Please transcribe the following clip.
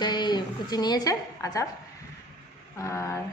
কুচি নিয়েছে আচার। আর।